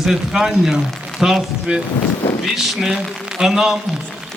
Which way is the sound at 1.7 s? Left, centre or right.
Right.